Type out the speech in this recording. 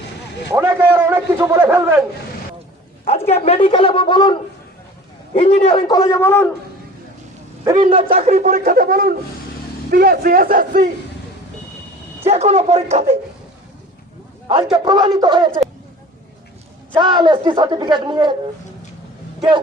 অনেকে আর অনেক কিছু বলে ফেলবেন। আজকে মেডিকেলে বলুন, ইঞ্জিনিয়ারিং কলেজে বলুন, বিভিন্ন চাকরি পরীক্ষাতে বলুন, পিএসসি, এসএসসি, যে কোনো পরীক্ষাতে আজকে প্রমাণিত হয়েছে জাল এসটি সার্টিফিকেট নিয়ে কেউ।